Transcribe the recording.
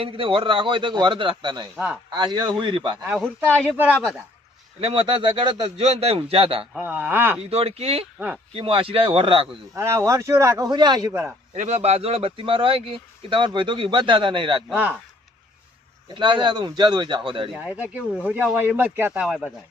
કીધું વર રાખો હોય તો કે વર જ રાખતા નહીં. આ શિયાળ હુઈ રહી પાછા. આ હુરતા હશે પર આ બધા. એટલે હું અત્યારે જગાડે તો જો ને ત્યાં ઊંચા હતા. હા હા ઈ તોડ કી કે હું આશીર્વાદ વર રાખું છું. અરે આ વર શું રાખો, હુર્યા હશે પરા. એટલે બધા બાજુવાળા બત્તી મારો હોય કે તમારા ભાઈ તો કે ઉભા જ થતા નહીં રાતના. એટલે આ તો ઊંચા જ હોય છે આખો દાડી. એ તો કેવું હુર્યા હોય એમ જ કહેતા હોય બધા.